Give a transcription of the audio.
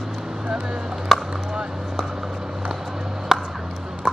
7-1.